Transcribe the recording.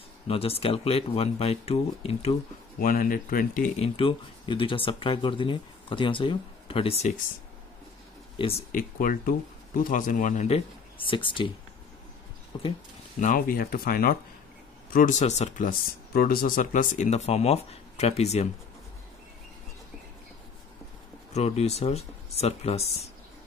Now just calculate 1 by 2 into 120 into यो दुईटा subtract गरिदिने, कति आउँछ यो? 36 is equal to 2160. Okay, now we have to find out producer surplus. Producer surplus in the form of trapezium. Producer surplus.